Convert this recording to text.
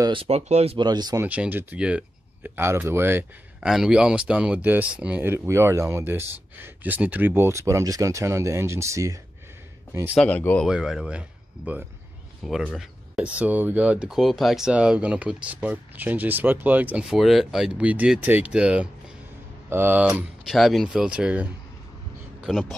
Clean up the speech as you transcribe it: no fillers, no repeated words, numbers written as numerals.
Spark plugs, but I just want to change it to get out of the way. And we almost done with this. I mean, we are done with this. Just need 3 bolts, but I'm just gonna turn on the engine, see. I mean, it's not gonna go away right away, but whatever. So we got the coil packs out. We're gonna put change the spark plugs, and for it, we did take the cabin filter, gonna.